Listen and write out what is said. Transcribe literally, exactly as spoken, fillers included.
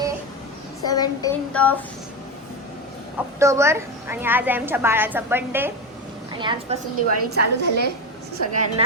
Seventeenth of October आणि आज आहे आमच्या बाळाचा बर्थडे आणि आजपासून दिवाळी चालू झाले. सगळ्यांना.